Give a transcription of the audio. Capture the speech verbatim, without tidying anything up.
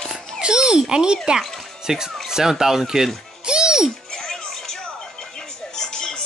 Key! I need that. Six, seven thousand, kid. Key!